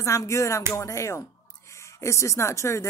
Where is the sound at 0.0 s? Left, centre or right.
Left.